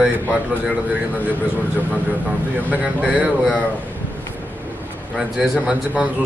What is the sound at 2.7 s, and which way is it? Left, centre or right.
Speech, centre.